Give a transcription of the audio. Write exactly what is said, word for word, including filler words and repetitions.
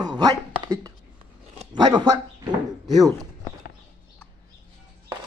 Vai! Eita. Vai pra fora! Oh, meu Deus!